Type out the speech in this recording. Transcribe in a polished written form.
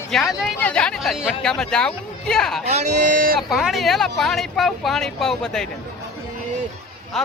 ક્યાં જઈને જાણીતા જ ભટકામાં જાવું ક્યાં? પાણી. આ પાણી, એલા પાણી પાવ, પાણી પાવ બધાયને.